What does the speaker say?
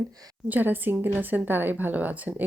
যারা সিঙ্গেল আছেন তারাই ভালো আছেন।